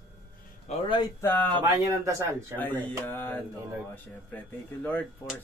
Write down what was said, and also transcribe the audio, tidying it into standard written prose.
Alright. Samahan niyo ng dasal, syempre. Ayan. Kay Lord. Oh, syempre. Thank you, Lord, for